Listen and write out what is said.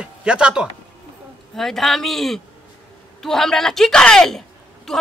क्या चाहतो? है धामी, तू हमरा ला की कराइल? तू?